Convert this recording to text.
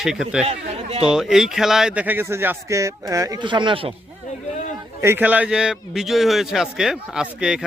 সেই ক্ষেত্রে তো এই খেলায় দেখা গেছে যে আজকে একটু সামনে আসো, এই খেলায় যে বিজয়ী হয়েছে আজকে।